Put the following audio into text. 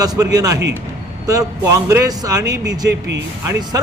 मागासवर्गीय नाही, तर काँग्रेस आणि BJP आणि सर्व.